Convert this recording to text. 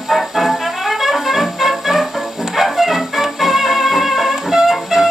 (no speech)